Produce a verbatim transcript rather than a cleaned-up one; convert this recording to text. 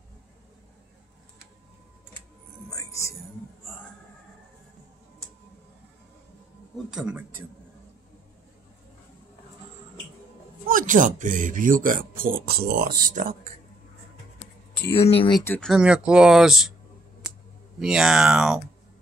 My Simba. What's up, my Simba? What's up, baby? You got a poor claw stuck. Do you need me to trim your claws? Meow.